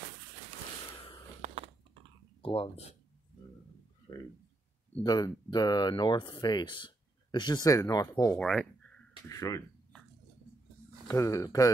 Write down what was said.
Gloves. The North Face. It should say the North Pole, right? It should. Because.